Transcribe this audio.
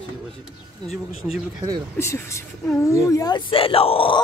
نجيبك باش نجيب لك حريره. شوف شوف، اوه يا سلام.